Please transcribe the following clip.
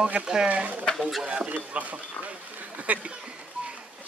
គេថា ពូអាទៀត។